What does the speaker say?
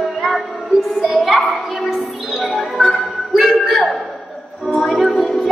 Wherever we say, Yes, you ever see it? We will. But the point of the